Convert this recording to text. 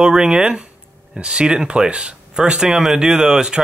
O-ring in and seat it in place. First thing I'm going to do though is try